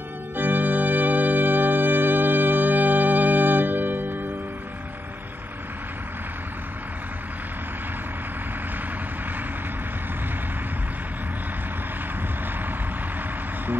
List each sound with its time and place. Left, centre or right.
0.4 s organ: right